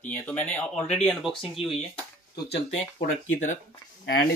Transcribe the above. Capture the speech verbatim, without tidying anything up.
है। तो मैंने ऑलरेडी अनबॉक्सिंग की हुई है, तो चलते हैं प्रोडक्ट की तरफ। एंड।